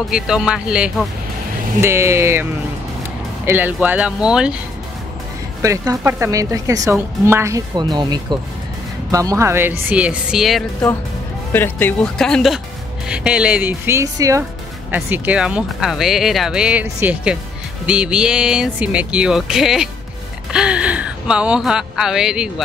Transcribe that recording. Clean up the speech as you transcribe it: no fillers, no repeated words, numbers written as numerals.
Poquito más lejos de el Al Wahda Mall, pero estos apartamentos es que son más económicos. Vamos a ver si es cierto, pero estoy buscando el edificio, así que vamos a ver si es que di bien, si me equivoqué. Vamos a averiguar.